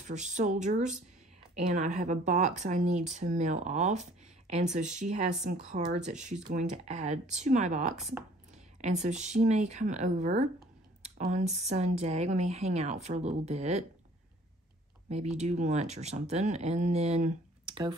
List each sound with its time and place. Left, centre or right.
0.0 s speech: right
15.0 s speech: right